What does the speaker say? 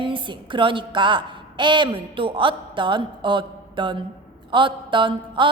M승. 그러니까 M은 또 어떤.